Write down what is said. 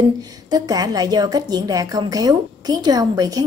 Tất cả là do cách diễn đạt không khéo, khiến cho ông bị khán.